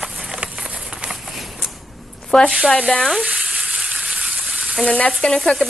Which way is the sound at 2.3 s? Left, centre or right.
Left.